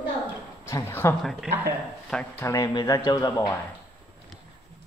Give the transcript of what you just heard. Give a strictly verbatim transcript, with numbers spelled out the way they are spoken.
Chẳng hỏi. Thằng, thằng này mới ra trâu ra bò à?